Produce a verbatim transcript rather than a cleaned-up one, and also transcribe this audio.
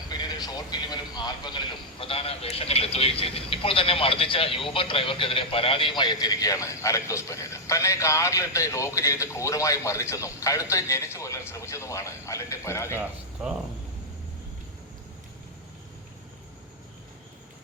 പിന്നീട് ഷോർട്ട് ഫിലിമിലും ആൽബങ്ങളിലും പ്രധാന വേഷങ്ങളിൽ എത്തുകയും ചെയ്തിരുന്നു. ഇപ്പോൾ തന്നെ മർദ്ദിച്ച യൂബർ ഡ്രൈവർക്കെതിരെ പരാതിയുമായി എത്തിയിരിക്കുകയാണ് അലൻ ജോസ് പെരേര. തന്നെ കാറിലിട്ട് ലോക്ക് ചെയ്ത് ക്രൂരമായി മർദ്ദിച്ചെന്നും കഴുത്ത് ഞെരിച്ചു കൊല്ലാൻ ശ്രമിച്ചെന്നുമാണ് അലന്റെ പരാതി. കഷ്ടമാണ്.